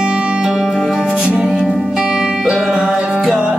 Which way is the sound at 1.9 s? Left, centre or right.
Centre.